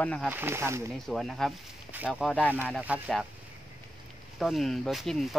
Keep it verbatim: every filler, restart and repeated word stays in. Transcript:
นะครับที่ทำอยู่ในสวนนะครับ แล้วก็ได้มาแล้วครับจาก ต้นเบอร์กิน